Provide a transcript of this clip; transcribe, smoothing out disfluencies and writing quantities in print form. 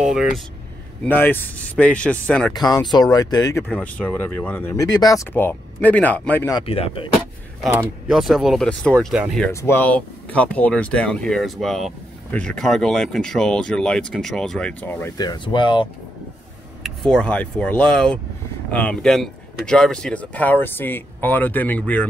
Holders, nice spacious center console right there. You can pretty much throw whatever you want in there. Maybe a basketball, maybe not, might not be that big. You also have a little bit of storage down here as well. Cup holders down here as well. There's your cargo lamp controls, your lights controls, right? It's all right there as well. 4 high, 4 low. Again, your driver's seat is a power seat, auto dimming rear.